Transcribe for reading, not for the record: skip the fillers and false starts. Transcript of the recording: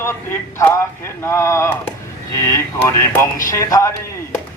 দ্বীপ থাকে না। কি করি বংশীধারী।